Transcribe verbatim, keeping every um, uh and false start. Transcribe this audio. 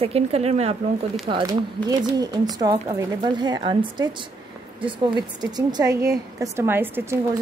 Second colour मैं आप लोगों को दिखा दूँ, ये जी in stock available है अनस्टिच, जिसको विद स्टिचिंग चाहिए, कस्टमाइज स्टिचिंग हो।